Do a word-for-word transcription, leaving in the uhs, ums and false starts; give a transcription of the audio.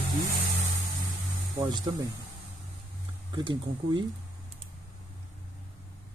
Aqui pode também. Clique em concluir.